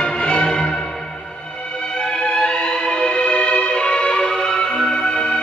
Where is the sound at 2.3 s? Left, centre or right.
Left.